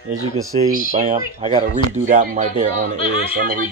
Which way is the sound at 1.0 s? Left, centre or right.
Right.